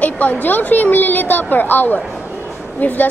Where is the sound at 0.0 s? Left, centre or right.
Left.